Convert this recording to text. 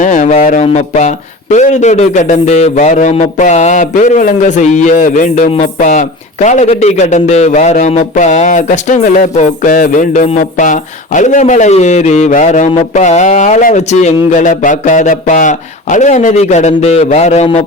வாரோமப்பா. பேருதோடு கடந்து வாரோமப்பா, பேர் வழங்க செய்ய வேண்டும் அப்பா. காலகட்டி கடந்து வாரோமப்பா, கஷ்டங்களை போக்க வேண்டும் அப்பா. அழுதமலை ஏறி வாரோமப்பா, ஆள வச்சு எங்களை பார்க்காதப்பா. அழுத நதி கடந்து வாரோமப்பா.